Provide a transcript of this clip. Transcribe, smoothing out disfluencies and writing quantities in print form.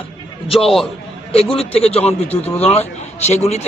জল, এগুলির থেকে যখন বিদ্যুৎ উৎপাদন হয় সেগুলিতে।